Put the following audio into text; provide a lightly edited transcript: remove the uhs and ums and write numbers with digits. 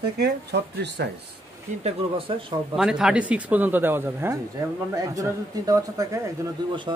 থেকে 36 সাইজ, তিনটা গ্রুপ আছে সব, মানে 36 পর্যন্ত দেওয়া যাবে। হ্যাঁ, যেমন একজনের যদি তিনটা বাচ্চা থাকে, একজনের 2 বছর।